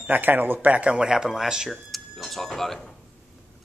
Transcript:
Not kind of look back on what happened last year? We don't talk about it.